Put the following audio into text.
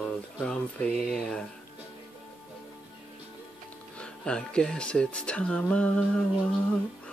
From fear. I guess it's time I walk.